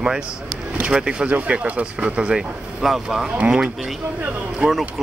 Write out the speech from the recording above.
Mas a gente vai ter que fazer o que com essas frutas aí? Lavar muito bem, pôr no